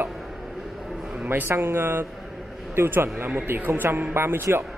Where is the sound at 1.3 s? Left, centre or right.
Right.